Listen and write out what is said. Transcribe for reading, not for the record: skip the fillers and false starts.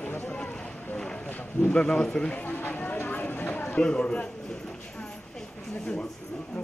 నమస్తే.